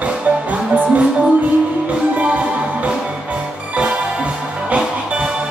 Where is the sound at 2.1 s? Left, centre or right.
Right.